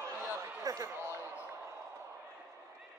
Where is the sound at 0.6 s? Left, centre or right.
Right.